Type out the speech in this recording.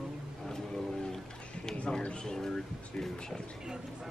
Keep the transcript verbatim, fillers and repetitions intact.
I will chain your sword to.